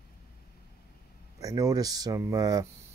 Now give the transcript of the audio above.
I noticed some